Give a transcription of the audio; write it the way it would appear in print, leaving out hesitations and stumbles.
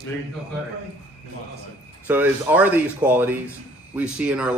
So are these qualities we see in our